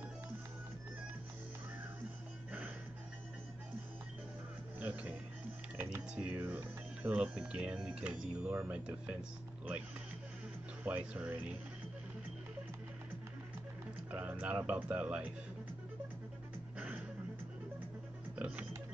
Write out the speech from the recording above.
Okay, I need to heal up again because he lowered my defense like twice already. But I'm not about that life. Okay.